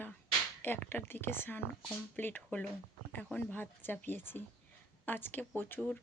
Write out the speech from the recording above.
1টার দিকে স্নান কমপ্লিট হলো, এখন ভাত চাপিয়েছি। আজকে প্রচুর।